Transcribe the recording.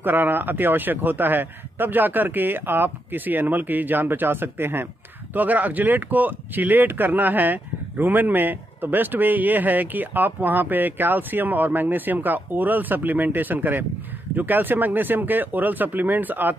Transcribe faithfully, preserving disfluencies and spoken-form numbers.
कराना अति आवश्यक होता है, तब जाकर के आप किसी एनिमल की जान बचा सकते हैं। तो अगर ऑक्सलेट को चिलेट करना है रूमेन में तो बेस्ट वे ये है कि आप वहाँ पे कैल्शियम और मैग्नीशियम का ओरल सप्लीमेंटेशन करें। जो कैल्शियम मैग्नीशियम के ओरल सप्लीमेंट्स आते